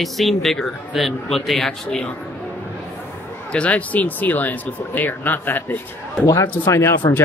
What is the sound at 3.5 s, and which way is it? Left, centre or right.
Speech, left.